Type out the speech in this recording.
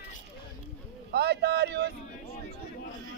Hai, Darius!